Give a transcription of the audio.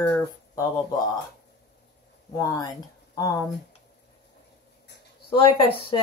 Blah blah blah wand. So like I said,